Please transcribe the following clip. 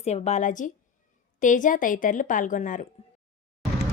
శివబాలాజీ, తేజ తదితరులు పాల్గొన్నారు.